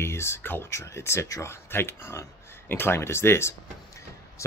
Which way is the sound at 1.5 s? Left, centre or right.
Left.